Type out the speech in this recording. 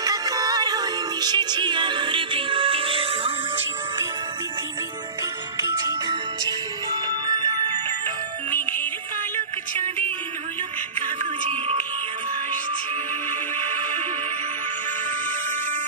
একাকার হয়ে মিশেছি আলোর বৃত্তে, মম চিত্তে নীতি মিথ্যে কে যে নাচে। মেঘের পালক চাঁদের নোলক কাগজের খেয়া ভাসছে।